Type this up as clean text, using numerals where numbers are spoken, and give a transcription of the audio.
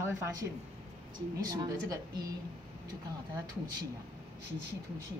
他会发现你数的这个一，就刚好他在吐气啊，吸气吐气。